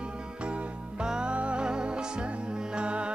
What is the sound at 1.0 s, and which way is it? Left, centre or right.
Music, right.